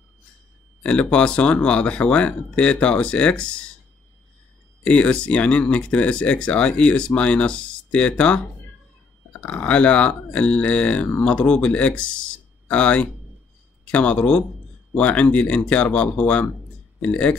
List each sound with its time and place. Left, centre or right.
0.8 s speech: left
4.8 s speech: left